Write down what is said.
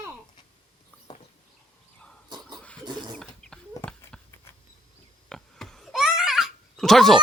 잘했어.